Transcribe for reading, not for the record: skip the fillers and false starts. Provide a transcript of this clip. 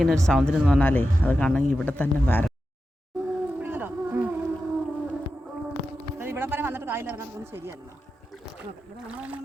ഇങ്ങനെ ഒരു സൗന്ദര്യം എന്ന് പറഞ്ഞാലേ അത് കാണണമെങ്കിൽ ഇവിടെ തന്നെ വരണം. ഇവിടെ വരെ വന്നിട്ട് കായലിറങ്ങാൻ പോകുന്നത് ശരിയല്ല. ഇവിടെ നമ്മളൊന്നും.